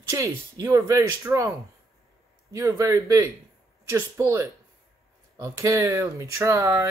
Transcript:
Cheese, you are very strong. You're very big. Just pull it. Okay, let me try.